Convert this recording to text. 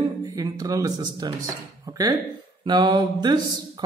Internal resistance. Okay, now this